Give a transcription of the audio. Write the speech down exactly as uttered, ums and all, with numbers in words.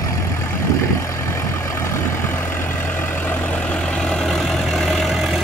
(no speech)